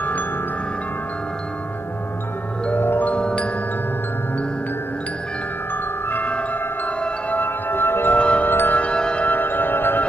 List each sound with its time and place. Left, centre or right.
2.8 s music: left
3.1 s marimba: left
6.0 s tubular bells: left
7.0 s singing bowl: left
8.2 s music: left
8.5 s music: left
8.7 s music: left
9.2 s music: left